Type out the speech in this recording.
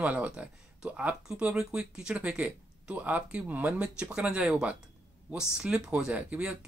वाला होता है। तो आपके ऊपर कोई कीचड़ फेंके तो आपके मन में चिपक ना जाए वो बात, वो स्लिप हो जाए कि भैया।